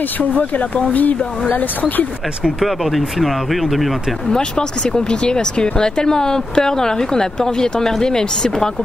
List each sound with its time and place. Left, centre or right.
0.3 s speech: left
2.6 s speech: centre
4.3 s speech: centre